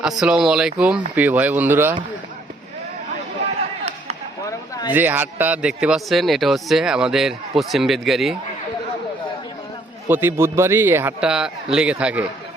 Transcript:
আসসালামু আলাইকুম প্রিয় ভাই বন্ধুরা, যে হাটটা দেখতে পাচ্ছেন এটা হচ্ছে আমাদের পশ্চিম বেতগাড়ি। প্রতি বুধবারই এই হাটটা লেগে থাকে।